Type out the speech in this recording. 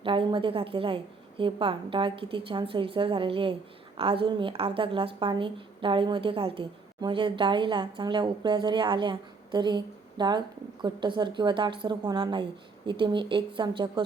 डाळीमध्ये घातलेला आहे. हे पहा, डाळ किती छान सैलसर झालेली आहे. अजून मी अर्धा ग्लास पाणी डाळीमध्ये घालते, म्हणजे डाळीला चांगल्या उकळ्या जरी आल्या तरी डाळ घट्टसर किंवा दाटसर होणार नाही. इथे मी 1 चमचा.